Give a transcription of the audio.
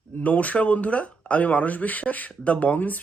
নমস্কার বন্ধুরা, আমি মানস বিশ্বাস, দ্য Bong.